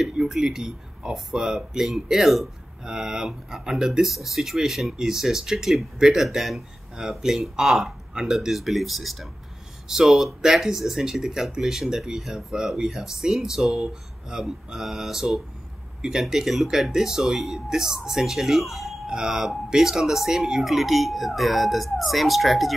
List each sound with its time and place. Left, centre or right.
0.0 s speech: centre
19.0 s speech: centre